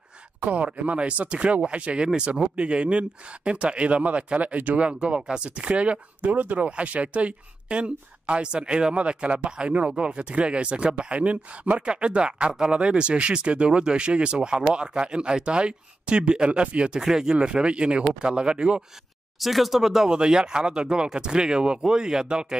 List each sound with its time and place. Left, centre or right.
0.4 s speech: right
17.0 s speech: centre
17.4 s speech: right
19.4 s speech: centre; by 22.6 s right